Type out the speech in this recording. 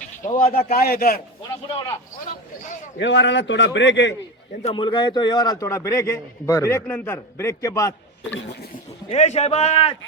भाऊ, आता काय आहे तर व्यवहाराला थोडा ब्रेक आहे. त्यांचा मुलगा येतो, व्यवहाराला थोडा ब्रेक आहे. ब्रेक नंतर, ब्रेक के बाद. ए शहबाज.